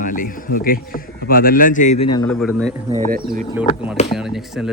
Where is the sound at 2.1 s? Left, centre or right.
Centre.